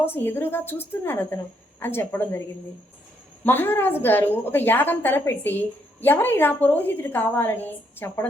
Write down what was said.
కోసం ఎదురుగా చూస్తున్నారు అతను అని చెప్పడం జరిగింది. మహారాజు గారు ఒక యాగం తలపెట్టి ఎవరైనా పురోహితుడు కావాలని చెప్పడం.